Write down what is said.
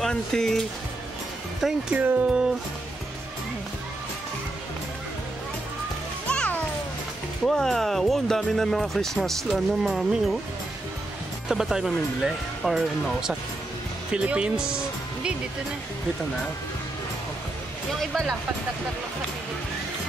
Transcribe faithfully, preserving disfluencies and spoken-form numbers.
Auntie. Thank you. Wow, wow, ang dami ng mga Christmas, ano, mami, oh. Ito ba tayo mamimili? Or no, sa Philippines? Yung, hindi, dito na. Dito na. Yung iba lang, pagdagdag lang sa Philippines.